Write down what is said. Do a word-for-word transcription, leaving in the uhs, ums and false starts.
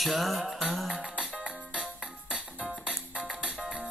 Sha.